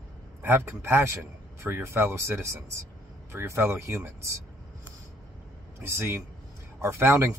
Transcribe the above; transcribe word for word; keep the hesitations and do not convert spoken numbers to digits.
Have compassion for your fellow citizens, for your fellow humans. You see, our founding